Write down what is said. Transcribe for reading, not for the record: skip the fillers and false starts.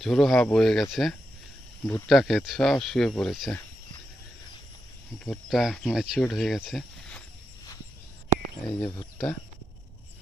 ঝোড়ো হাওয়া বয়ে গেছে, ভুট্টা ক্ষেত সব শুয়ে পড়েছে, ভুট্টা ম্যাচিউরড হয়ে গেছে। এই যে ভুট্টা।